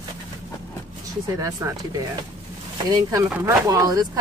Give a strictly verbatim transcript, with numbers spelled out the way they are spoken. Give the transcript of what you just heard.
She said that's not too bad. It ain't coming from her wallet. It's coming.